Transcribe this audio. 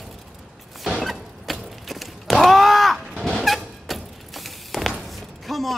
Ah! Come on.